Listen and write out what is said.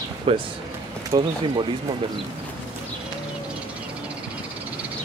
Pues todo su simbolismo del.